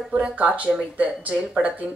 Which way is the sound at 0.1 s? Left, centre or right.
Right.